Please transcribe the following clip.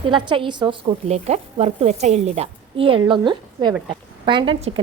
തിളച്ച ഈ സോസ് കൂട്ടിലേക്ക് വറുത്ത് വെച്ച എള്ളിടാം. ഈ എള്ളൊന്ന് വേവട്ടെ. പാൻഡൻ ചിക്കൻ.